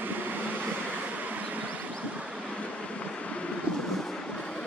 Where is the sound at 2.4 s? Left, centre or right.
Left.